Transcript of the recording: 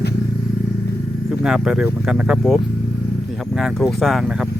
คืบหน้าไปเร็วเหมือนกันนะครับผม นี่ครับงานโครงสร้างนะครับ